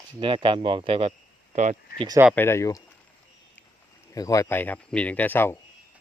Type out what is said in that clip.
จินตนาการบอกแต่ก็ต่อจิ๊กซอว์ไปได้อยู่ ค่อยๆไปครับนี่ตั้งแต่เช้า